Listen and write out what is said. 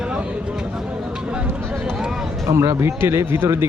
আমরা ভিড় ঠেলে ভিতরের দিকে।